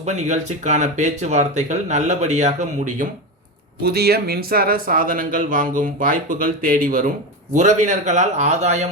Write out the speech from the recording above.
சுப நிகழ்ச்சிக்கான பேச்சுவார்த்தைகள் நல்லபடியாக முடியும். புதிய மின்சார சாதனங்கள் வாங்கும் வாய்ப்புகள் தேடி வரும். உறவினர்களால் ஆதாயம்.